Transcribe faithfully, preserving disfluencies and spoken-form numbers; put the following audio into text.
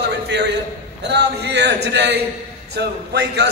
Inferior, and I'm here today to wake us.